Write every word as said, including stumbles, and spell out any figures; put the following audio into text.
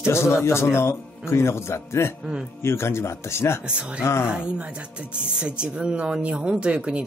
よその、よその国のことだってね、うん、いう感じもあったしな。それが今だって実際自分の日本という国。